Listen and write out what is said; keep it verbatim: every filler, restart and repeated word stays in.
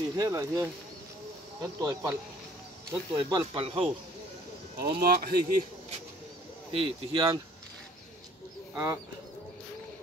Helai hian kan tuai palh kan tuai bal palh ho a awm a, hei hi hei ti hian a.